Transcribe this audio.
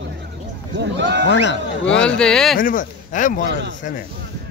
Mana. Bo'ldi. Mana bu. Ha, mana sana.